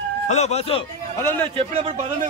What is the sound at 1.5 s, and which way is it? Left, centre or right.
Speech, centre.